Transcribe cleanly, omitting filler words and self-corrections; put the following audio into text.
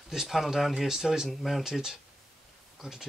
This panel down here still isn't mounted. Got to do